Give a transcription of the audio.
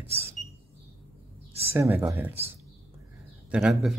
3 مگاهرتز. دقت.